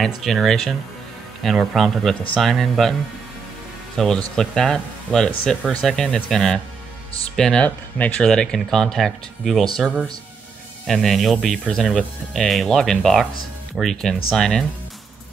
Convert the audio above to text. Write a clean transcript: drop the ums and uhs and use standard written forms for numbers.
Ninth generation, and we're prompted with a sign in button. So we'll just click that, let it sit for a second. It's going to spin up, make sure that it can contact Google servers, and then you'll be presented with a login box where you can sign in.